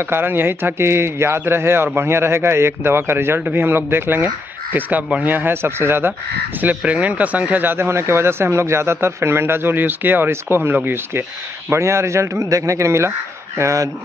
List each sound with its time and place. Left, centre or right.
0.0 s speech: right
6.6 s speech: right
11.7 s speech: right